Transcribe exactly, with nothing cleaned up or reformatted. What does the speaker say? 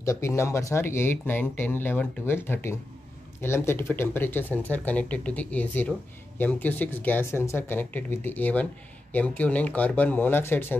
The pin numbers are eight, nine, ten, eleven, twelve, thirteen. L M thirty-five temperature sensor connected to the A zero, M Q six gas sensor connected with the A one, M Q nine carbon monoxide sensor.